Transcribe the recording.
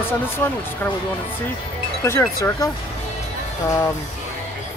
On this one, which is kind of what we wanted to see, especially at Circa.